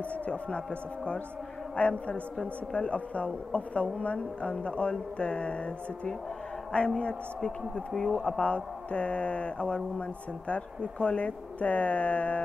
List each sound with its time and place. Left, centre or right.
0.1 s a woman's voice: left
8.2 s a woman's voice: left